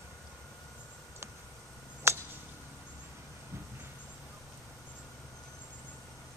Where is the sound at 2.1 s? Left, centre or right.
Right.